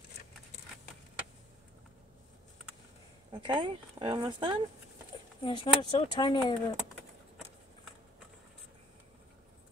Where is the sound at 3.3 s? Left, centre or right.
Centre.